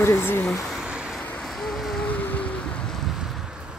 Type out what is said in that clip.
Резину.